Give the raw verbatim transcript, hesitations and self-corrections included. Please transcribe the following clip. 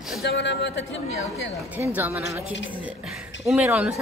जमानामा त थियौँ नि, अब के गर्नु? थियो नि जमानामा के, उमेर अनुसार।